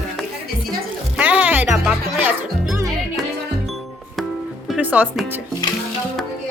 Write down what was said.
হ্যাঁ হ্যাঁ, এটা বাথরুমে আছে। পুরো সস নিচ্ছে।